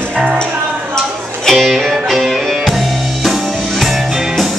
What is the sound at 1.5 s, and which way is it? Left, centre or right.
Music, centre.